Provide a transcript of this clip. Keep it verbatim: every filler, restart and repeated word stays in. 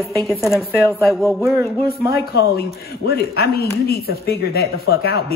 Thinking to themselves like, well, where, where's my calling? What is, I mean, you need to figure that the fuck out.